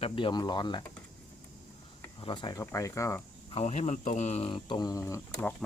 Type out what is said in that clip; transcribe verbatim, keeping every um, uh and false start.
ป๊บเดียวมันร้อนแหละ พอเราใส่เข้าไปก็เอาให้มันตรงตรงล็อก